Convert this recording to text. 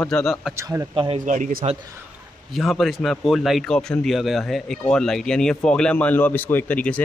बहुत ज़्यादा अच्छा लगता है इस गाड़ी के साथ। यहाँ पर इसमें आपको लाइट का ऑप्शन दिया गया है, एक और लाइट, यानी ये फॉग लैम्प मान लो आप इसको एक तरीके से।